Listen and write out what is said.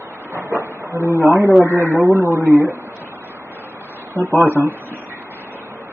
அது நீங்கள் ஆங்கில வார்த்தையில் லவ்னு வருவீங்க, அது பாசம்.